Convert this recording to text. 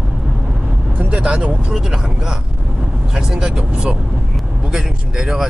근데 나는 오프로드를 안 가. 갈 생각이 없어. 무게중심 내려가.